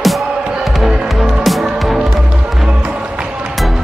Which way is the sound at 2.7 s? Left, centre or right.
Right.